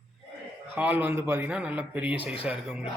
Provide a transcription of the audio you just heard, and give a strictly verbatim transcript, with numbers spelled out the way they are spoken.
Hall வந்து பார்த்திங்கன்னா நல்ல பெரிய சைஸாக இருக்குது உங்களுக்கு.